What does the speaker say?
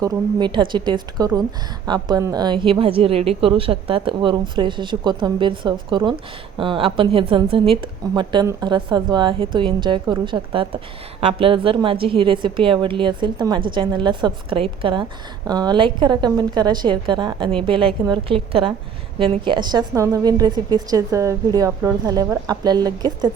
करून मिठाची टेस्ट करून आपण ही भाजी रेडी करू शकतात. वरून फ्रेश अशी कोथिंबीर सर्व करून आपण हे झणझणीत मटण रस्सा जो आहे तो एन्जॉय करू शकतात. आपल्याला जर माझी ही रेसिपी आवडली असेल तर माझ्या चॅनलला सबस्क्राईब करा, लाईक करा, कमेंट करा, शेअर करा आणि बेल आयकॉनवर क्लिक करा, जेणे की अशाच नवनवीन रेसिपीजचे जर व्हिडिओ अपलोड झाल्यावर आपल्याला लगेच त्याचं.